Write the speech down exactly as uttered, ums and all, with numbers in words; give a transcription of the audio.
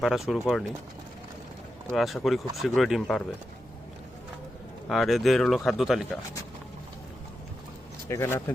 পারা শুরু করেনি, তবে আশা করি খুব শীঘ্রই ডিম পারবে। আর এদের হলো খাদ্য তালিকা। এখানে আপনি।